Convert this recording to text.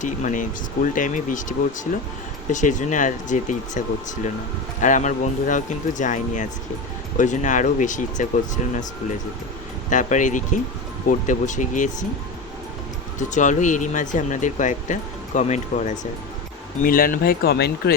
মানে স্কুল টাইমে বৃষ্টি পড়ছিল, তো সেই জন্য আর যেতে ইচ্ছা করছিল না। আর আমার বন্ধুরাও কিন্তু যায়নি আজকে, ওই জন্য আরও বেশি ইচ্ছা করছিল না স্কুলে যেতে। তারপর এদিকে পড়তে বসে গিয়েছি। তো চলো এরই মাঝে আপনাদের কয়েকটা কমেন্ট পড়া যাক। মিলন ভাই কমেন্ট করে।